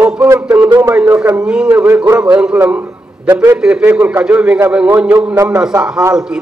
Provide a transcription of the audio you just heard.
Opungam tengdung mai no kam nying be gurab engkulam depe te pekul kajo benga be ngo nyob nam nasa hal ki.